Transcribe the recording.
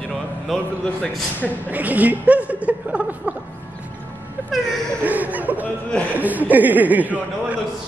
You know, no one looks like shit. You know, no one looks.